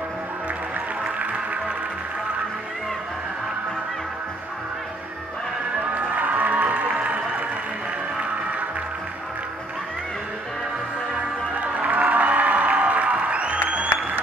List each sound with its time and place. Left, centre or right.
5.9 s music: right
8.2 s music: right
11.5 s music: right